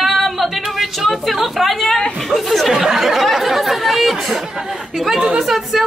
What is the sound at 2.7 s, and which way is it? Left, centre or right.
Chatter, centre.